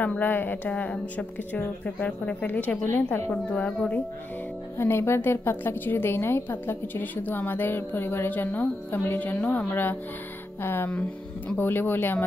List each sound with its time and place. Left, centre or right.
0.2 s speech: left
3.3 s a woman's voice: centre
4.7 s a woman's voice: left